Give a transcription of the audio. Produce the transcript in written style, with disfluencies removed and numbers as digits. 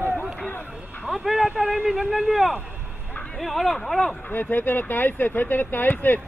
Համբերատար Էմիլ, ելնելու է։ Արամ, Արամ։ Հետևդ նայիս է, հետևդ նայիս է։